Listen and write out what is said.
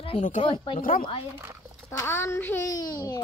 នៅក្រោមនៅក្រោម តអនហ៊ី។